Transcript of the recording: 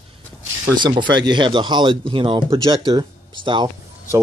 For the simple fact, you have the hollow, you know, projector style. So